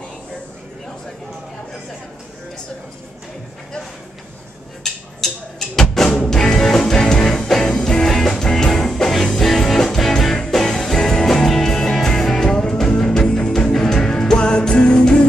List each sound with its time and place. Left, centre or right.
5.2 s music: centre